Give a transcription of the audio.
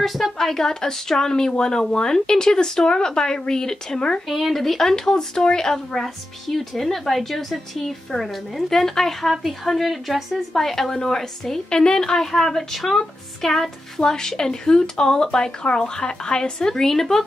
First up, I got Astronomy 101, Into the Storm by Reed Timmer, and The Untold Story of Rasputin by Joseph T. Furtherman. Then I have The 100 Dresses by Eleanor Estate, and then I have Chomp, Scat, Flush, and Hoot, all by Carl Hiaasen, Green Book